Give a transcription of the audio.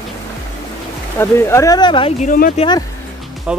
अभी अरे अरे भाई गिरो मत यार।